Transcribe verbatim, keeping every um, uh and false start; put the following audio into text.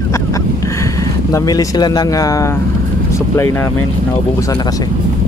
Namili sila ng uh, supply namin. Naububusan na kasi.